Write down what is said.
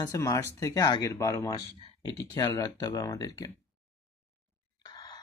আছে মার্চ থেকে আগের 12 মাস, এটি খেয়াল রাখতে হবে আমাদেরকে।